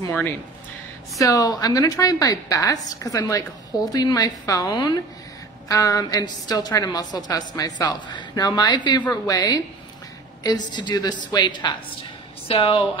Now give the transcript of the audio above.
Morning. So I'm gonna try my best because I'm like holding my phone and still trying to muscle test myself. Now my favorite way is to do the sway test. So